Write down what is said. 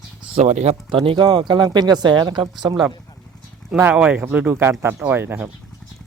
สวัสดีครับ ตอนนี้ก็กำลังเป็นกระแสนะครับสำหรับ หน้าอ้อยครับฤดูการตัดอ้อยนะครับ